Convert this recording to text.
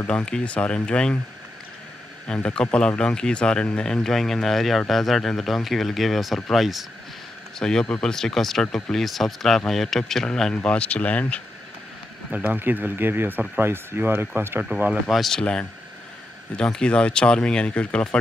Donkeys are enjoying, and the couple of donkeys are enjoying in the area of desert, and the donkey will give you a surprise. So your people's requested to please subscribe my YouTube channel and watch till end. The donkeys will give you a surprise. You are requested to watch till end. The donkeys are charming and cute, colorful.